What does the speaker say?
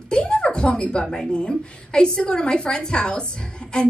They never call me by my name. I used to go to my friend's house and